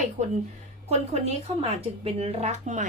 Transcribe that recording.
คนคนคนนี้เข้ามาจึงเป็นรักใหม่